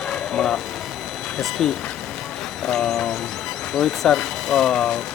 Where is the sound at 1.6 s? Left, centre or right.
Centre.